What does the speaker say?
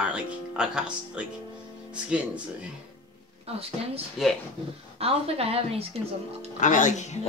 Like, cost, like, skins. Oh, skins? Yeah. I don't think I have any skins on. I mean, like,